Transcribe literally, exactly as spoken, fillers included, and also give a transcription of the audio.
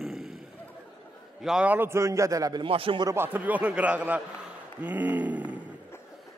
Yaralı cöngə də elə bil, maşın vurub atıb yolun qırağına. Hmm.